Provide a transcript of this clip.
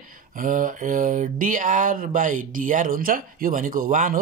DR by DR हुन्छ, यो भनेको 1 हो।